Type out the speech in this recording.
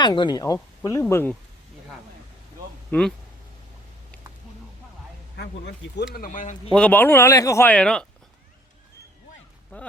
างตัวนี้ เอ้า มันลืมเบิ่ง มีทาง หืม ทางพุ่นมันขี้ฝุ่น มันต้องมาทางพี้ มันก็บอกลุงแล้วแหละ ก็ค่อยอะเนาะ